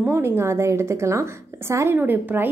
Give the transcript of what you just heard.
நீங்கள் அதை எடுத்துக்கலாம். சாரினுடைய ப்ரைஸ்.